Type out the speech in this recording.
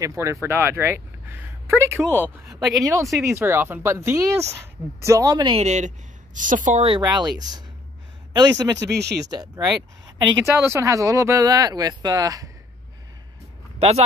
Imported for Dodge, right? Pretty cool. Like, and you don't see these very often, but these dominated Safari rallies. At least the Mitsubishis did, right? And you can tell this one has a little bit of that with, that's